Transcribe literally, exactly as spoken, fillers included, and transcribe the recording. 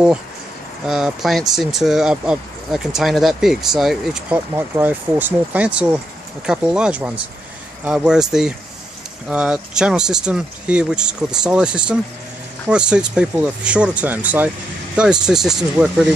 Uh, plants into a, a, a container that big. So each pot might grow four small plants or a couple of large ones. Uh, whereas the uh, channel system here, which is called the silo system, well, it suits people of shorter term. So those two systems work really